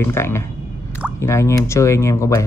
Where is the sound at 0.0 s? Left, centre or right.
Centre.